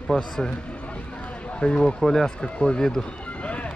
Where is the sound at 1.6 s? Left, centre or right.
Centre.